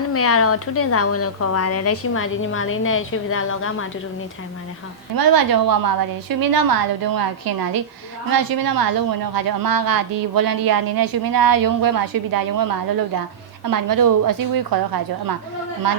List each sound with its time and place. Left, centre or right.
0.1 s a woman's voice: left
5.1 s a woman's voice: right